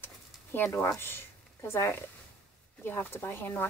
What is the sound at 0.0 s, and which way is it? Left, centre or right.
Bird, left.